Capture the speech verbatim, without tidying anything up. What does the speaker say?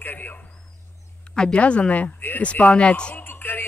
обязаны исполнять.